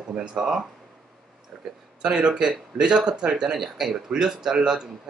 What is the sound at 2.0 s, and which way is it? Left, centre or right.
Speech, right.